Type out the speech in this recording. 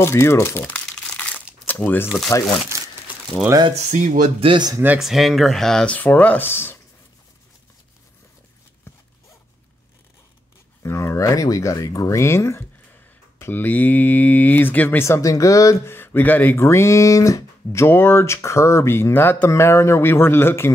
Beautiful. Oh, this is a tight one. Let's see what this next hanger has for us. Alrighty, we got a green. Please give me something good. We got a green George Kirby, not the Mariner we were looking